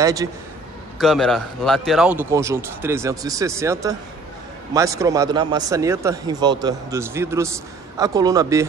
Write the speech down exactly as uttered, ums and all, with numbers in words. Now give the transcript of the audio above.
L E D, câmera lateral do conjunto trezentos e sessenta, mais cromado na maçaneta, em volta dos vidros. A coluna B.